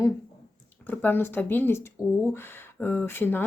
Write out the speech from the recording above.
Про певну стабільність у фінансах.